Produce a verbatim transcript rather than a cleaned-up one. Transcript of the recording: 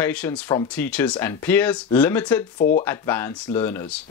From teachers and peers, limited for advanced learners.